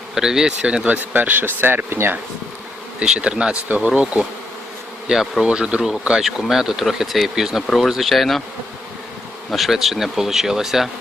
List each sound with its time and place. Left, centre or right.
0.1 s speech: centre; by 2.1 s right
3.0 s speech: centre
5.0 s speech: centre
9.5 s speech: centre